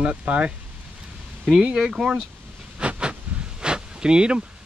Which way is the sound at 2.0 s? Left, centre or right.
Centre.